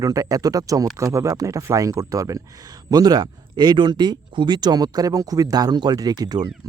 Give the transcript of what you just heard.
ড্রোনটা এতটা চমৎকারভাবে আপনি এটা ফ্লাইং করতে পারবেন। বন্ধুরা, এই ড্রোনটি খুবই চমৎকার এবং খুবই দারুণ কোয়ালিটির একটি ড্রোন।